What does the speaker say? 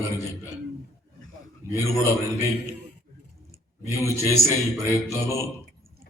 గారికి చెప్పాను, మీరు కూడా రండి, మేము చేసే ఈ ప్రయత్నంలో.